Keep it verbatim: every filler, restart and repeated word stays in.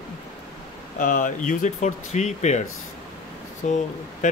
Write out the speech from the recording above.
uh, use it for three pairs. So that.